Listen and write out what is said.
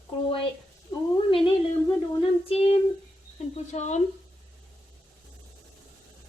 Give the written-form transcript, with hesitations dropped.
กล้วย โอ้ย แม่นี่ลืมหื้อดูน้ำจิ้ม ท่านผู้ชม